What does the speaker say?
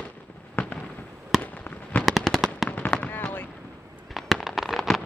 Finale.